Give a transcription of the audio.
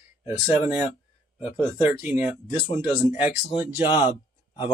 at a 7 amp, but I put a 13 amp. This one does an excellent job. I've